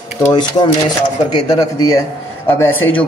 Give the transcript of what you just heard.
तो इसको हमने साफ़ करके इधर रख दिया है। अब ऐसे ही जो।